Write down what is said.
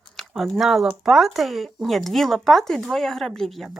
Одна лопата, ні, дві лопати і двоє граблів я.